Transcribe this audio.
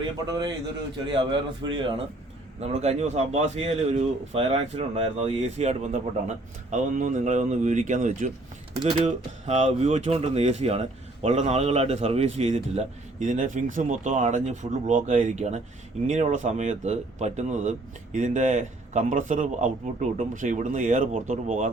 പ്രിയപ്പെട്ടവരെ, ഇതൊരു ചെറിയ അവയർനെസ് വീഡിയോ ആണ്. നമ്മൾ കഴിഞ്ഞ ദിവസം അബ്ബാസിയയിൽ ഒരു ഫയർ ആക്സിഡൻറ്റ് ഉണ്ടായിരുന്നു. അത് AC ആയിട്ട് ബന്ധപ്പെട്ടാണ്. അതൊന്ന് നിങ്ങളെ ഒന്ന് വിവരിക്കാമെന്ന് വെച്ചു. ഇതൊരു ഉപയോഗിച്ചുകൊണ്ടിരുന്ന AC ആണ്. വളരെ നാളുകളായിട്ട് സർവീസ് ചെയ്തിട്ടില്ല. ഇതിന്റെ ഫിങ്സ് മൊത്തം അടഞ്ഞ് ഫുൾ ബ്ലോക്കായിരിക്കുകയാണ്. ഇങ്ങനെയുള്ള സമയത്ത് പറ്റുന്നത് ഇതിന്റെ കംപ്രസർ ഔട്ട്പുട്ട് കിട്ടും, പക്ഷേ ഇവിടുന്ന് എയർ പുറത്തോട്ട് പോകാതെ.